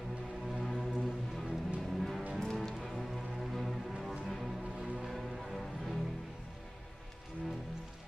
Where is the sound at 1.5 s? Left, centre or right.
Centre.